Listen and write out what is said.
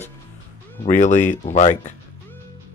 Really like.